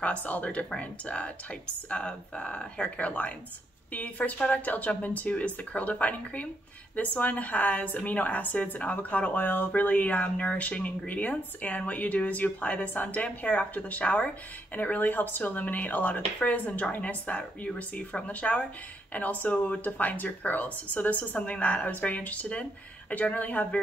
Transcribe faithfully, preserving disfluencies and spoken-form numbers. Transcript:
Across all their different uh, types of uh, hair care lines. The first product I'll jump into is the Curl Defining Cream. This one has amino acids and avocado oil, really um, nourishing ingredients. And what you do is you apply this on damp hair after the shower, and it really helps to eliminate a lot of the frizz and dryness that you receive from the shower, and also defines your curls. So this was something that I was very interested in. I generally have very